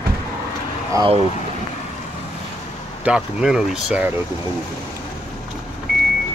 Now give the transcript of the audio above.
Our documentary side of the movie.